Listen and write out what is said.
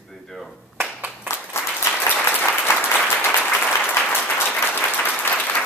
They do.